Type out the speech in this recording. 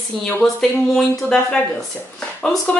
Sim, eu gostei muito da fragrância. Vamos começar.